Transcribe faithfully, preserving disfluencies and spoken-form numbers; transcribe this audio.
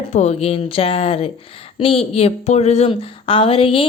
போகின்றார். நீ எப்பொழுதும் அவரையே.